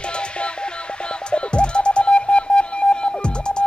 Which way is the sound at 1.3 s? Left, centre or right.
Left.